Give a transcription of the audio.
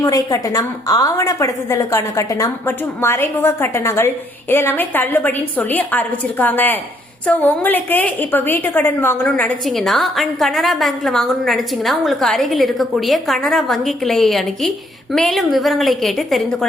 முறை கட்டணம், ஆவணப்படுத்துதலுக்கான கட்டணம் மற்றும் மறைமுக கட்டணங்கள் இதெல்லாமே தள்ளுபடின்னு சொல்லி அறிவிச்சிருக்காங்க. ஸோ உங்களுக்கு இப்போ வீட்டு கடன் வாங்கணும்னு நினைச்சீங்கன்னா அண்ட் கனரா பேங்க்ல வாங்கணும்னு நினைச்சீங்கன்னா உங்களுக்கு அருகில் இருக்கக்கூடிய கனரா வங்கி கிளையை அணுகி மேலும் விவரங்களை கேட்டு தெரிந்து கொள்ள.